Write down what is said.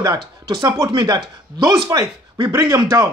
That to support me that those five, we bring them down.